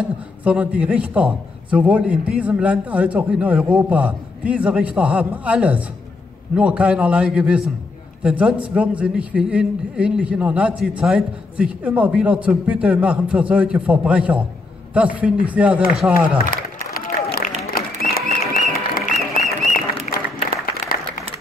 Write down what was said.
Sondern die Richter, sowohl in diesem Land als auch in Europa. Diese Richter haben alles, nur keinerlei Gewissen. Denn sonst würden sie nicht wie ähnlich in der Nazi-Zeit sich immer wieder zum Büttel machen für solche Verbrecher. Das finde ich sehr, sehr schade.